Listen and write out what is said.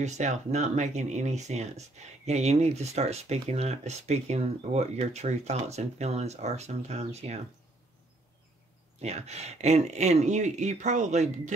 Yourself, not making any sense. Yeah, you need to start speaking what your true thoughts and feelings are sometimes. Yeah. Yeah. And you probably